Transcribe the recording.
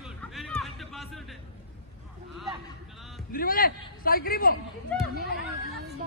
സ്ട്രൈക്കറി പോ.